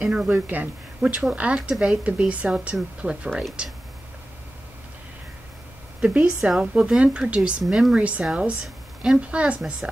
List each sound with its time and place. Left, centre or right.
0.0 s a woman's voice: centre
0.3 s speech: right
5.9 s speech: centre
7.6 s a woman's voice: centre
8.2 s a woman's voice: right